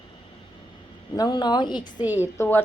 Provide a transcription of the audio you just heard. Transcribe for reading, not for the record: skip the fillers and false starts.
น้องๆอีก 4 ตัว